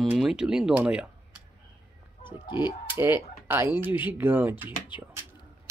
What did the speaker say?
Muito lindona aí, ó. Isso aqui é a índio gigante, gente, ó.